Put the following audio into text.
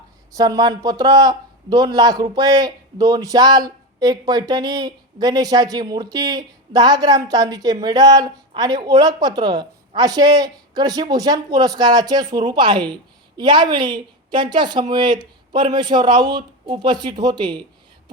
सन्मानपत्र, 2 लाख रुपये, दोन शाल, एक पैठणी, गणेशाची मूर्ती, 10 ग्रॅम चांदीचे मेडल आणि ओळखपत्र असे कृषीभूषण पुरस्काराचे स्वरूप आहे. यावेळी त्यांच्या समवेत परमेश्वर राऊत उपस्थित होते.